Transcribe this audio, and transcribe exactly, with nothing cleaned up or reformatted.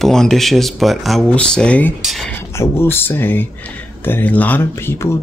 On dishes, but I will say, I will say that a lot of people